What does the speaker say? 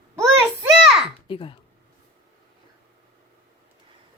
뭐였어? 이거요.